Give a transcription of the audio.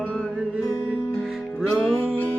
เรา